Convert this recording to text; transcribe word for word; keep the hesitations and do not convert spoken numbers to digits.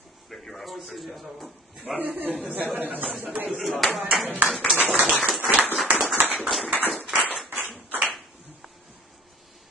Let you ask questions. What?